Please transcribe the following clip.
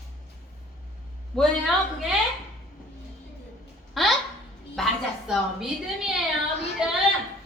뭐예요, 그게? 어? 맞았어. 믿음이에요. 믿음.